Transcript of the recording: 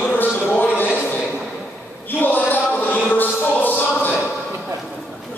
Universe devoid of anything, you will end up with a universe full of something.